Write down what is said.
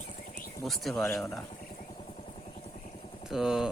বুঝতে পারে ওরা। তো।